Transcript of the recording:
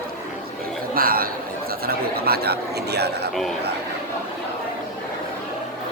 มาศาสนาพุทธก็มาจากอินเดียนะครับ อ๋อ ครับ